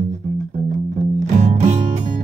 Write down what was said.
(no speech)